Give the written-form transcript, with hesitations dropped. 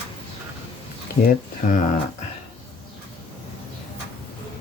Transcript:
75